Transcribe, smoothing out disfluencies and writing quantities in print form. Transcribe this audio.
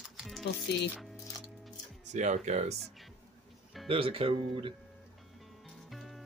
We'll see. See how it goes. There's a code.